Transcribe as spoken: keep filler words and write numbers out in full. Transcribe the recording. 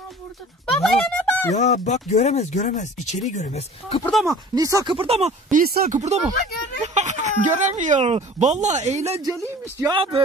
Burada. Baba yana bak. Ya bak göremez göremez. İçeri göremez. Kıpırdama. Nisa kıpırdama. Nisa kıpırdama. Baba göremiyor. Göremiyor. Vallahi eğlenceliymiş ya böyle.